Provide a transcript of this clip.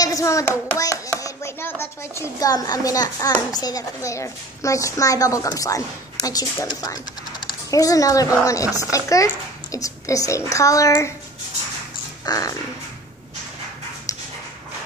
This one with the white lid. Wait, no, that's my chewed gum. I'm gonna save that for later. My bubblegum slime. My chewed gum slime. Here's another blue one. It's thicker. It's the same color.